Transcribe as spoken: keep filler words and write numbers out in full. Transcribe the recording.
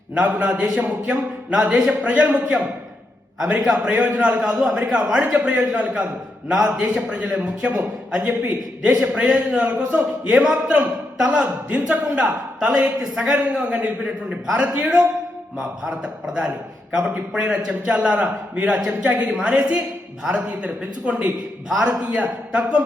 నాకు నా దేశం ముఖ్యం, నా దేశ ప్రజలు ముఖ్యం, అమెరికా ప్రయోజనాలు కాదు, అమెరికా వాణిజ్య ప్రయోజనాలు కాదు, నా దేశ ప్రజలే ముఖ్యము అని చెప్పి దేశ ప్రయోజనాల కోసం ఏమాత్రం తల దించకుండా తల ఎత్తి సగర్వంగా నిలిపినటువంటి భారతీయుడు మా భారత ప్రధాని. కాబట్టి ఇప్పుడైనా చెంచాలారా, మీరు ఆ చెంచాగిరి మానేసి భారతీయతను పెంచుకోండి, భారతీయ తత్వం.